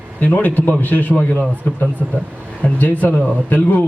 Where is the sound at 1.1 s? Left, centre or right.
Left.